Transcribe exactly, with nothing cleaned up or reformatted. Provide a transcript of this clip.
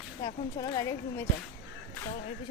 তো এখন চলো ডাইরেক্ট রুমে যাই। তো এর পিছনে।